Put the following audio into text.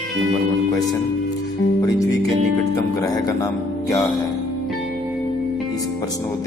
Number 1 question, पृथ्वी के निकटतम ग्रह का नाम क्या है? इस प्रश्न को।